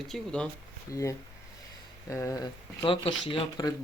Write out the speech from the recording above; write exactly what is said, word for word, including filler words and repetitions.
Да, є. Е, також я придбав.